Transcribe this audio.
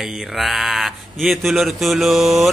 Nggih, dulur-dulur.